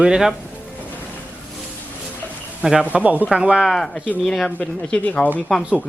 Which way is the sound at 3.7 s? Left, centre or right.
Centre.